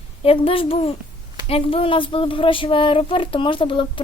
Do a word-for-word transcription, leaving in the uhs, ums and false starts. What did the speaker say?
Якби ж був, якби у нас були б гроші в аеропорт, то можна було б.